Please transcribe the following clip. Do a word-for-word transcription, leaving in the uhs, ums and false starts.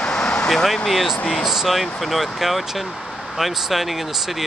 Behind me is the sign for North Cowichan. I'm standing in the city.